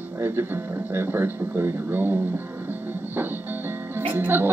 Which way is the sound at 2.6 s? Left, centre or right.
Right.